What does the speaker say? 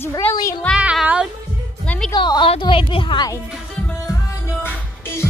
Really loud. Let me go all the way behind.